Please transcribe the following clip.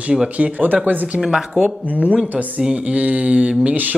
Aqui. Outra coisa que me marcou muito assim e me encheu